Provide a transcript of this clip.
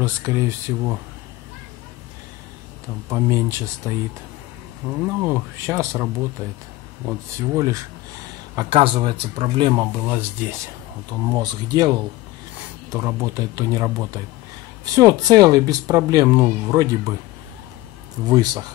Скорее всего, там поменьше стоит. Ну, сейчас работает. Вот всего лишь, оказывается, проблема была здесь. Вот он мозг делал, то работает, то не работает. Все целый, без проблем, ну, вроде бы высох.